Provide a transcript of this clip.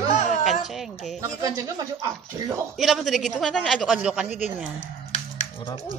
Kanceng ge. Nah, kancengnya masuk anjlok. Iya, lamun tadi kitu kan ajlok-ajlokan juga nya. Urap.